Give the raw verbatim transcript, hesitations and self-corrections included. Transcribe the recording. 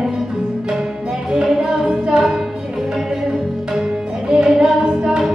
Let it all stop here. Let it all stop.